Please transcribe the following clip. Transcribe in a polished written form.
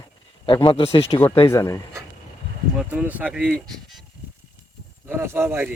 একমাত্র সৃষ্টিকর্তাই জানে। বর্তমানে চাকরি ধরা সব বাইরে।